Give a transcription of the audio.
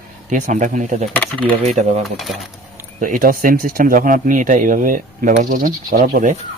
ঠিক আছে, আমরা এখন এটা দেখাচ্ছি কীভাবে এটা ব্যবহার করতে হয়। তো এটাও সেম সিস্টেম, যখন আপনি এটা এভাবে ব্যবহার করবেন, করার পরে।